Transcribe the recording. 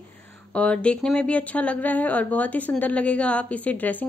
और देखने में भी अच्छा लग रहा है और बहुत ही सुंदर लगेगा। आप इसे ड्रेसिंग